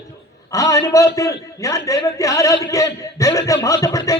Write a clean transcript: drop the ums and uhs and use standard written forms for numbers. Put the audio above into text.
ആ അനുഭവത്തിൽ ഞാൻ ദൈവത്തെ ആരാധിക്കുകയും ദൈവത്തെ മഹത്വപ്പെടുത്തുകയും.